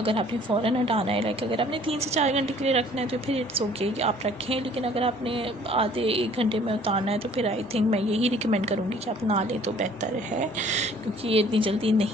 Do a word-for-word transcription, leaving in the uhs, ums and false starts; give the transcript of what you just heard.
अगर आपने फ़ौरन हटाना है, लाइक अगर आपने तीन से चार घंटे के लिए रखना है तो फिर it's okay कि आप रखें, लेकिन अगर आपने आधे एक घंटे में उतारना है तो फिर I think मैं यही रिकमेंड करूँगी कि आप ना लें तो बेहतर है, क्योंकि ये इतनी जल्दी नहीं।